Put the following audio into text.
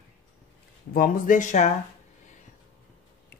Vamos deixar.